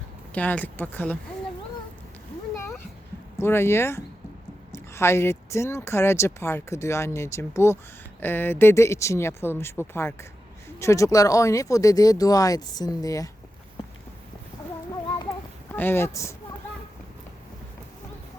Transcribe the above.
Geldik bakalım. Anne bu ne? Burayı Hayrettin Karaca Parkı diyor anneciğim. Bu dede için yapılmış bu park. Çocuklar oynayıp o dedeye dua etsin diye. Evet.